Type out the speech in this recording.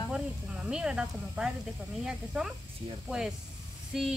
Jorge como a mí, ¿verdad? Como padres de familia que somos. Cierto. Pues sí.